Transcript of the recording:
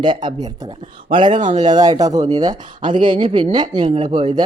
അഭ്യർത്ഥന. വളരെ നല്ലതായിട്ടാണ് തോന്നിയത്. അത് കഴിഞ്ഞ് പിന്നെ ഞങ്ങൾ പോയത്.